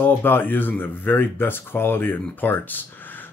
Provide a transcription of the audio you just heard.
All about using the very best quality in parts.